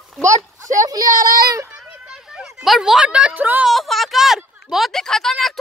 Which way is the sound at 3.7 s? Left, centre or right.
Centre.